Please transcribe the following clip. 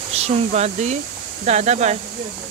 Шум воды. Да, давай.